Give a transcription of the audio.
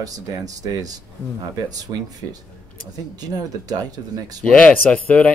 Posted downstairs about SwingFit. I think, do you know the date of the next one? Yeah, so 13th.